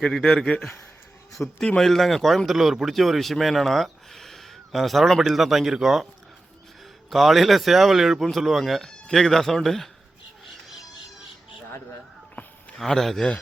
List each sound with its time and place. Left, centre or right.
0.3 s speech: centre
7.1 s speech: centre
12.4 s a sound: left
12.7 s speech: centre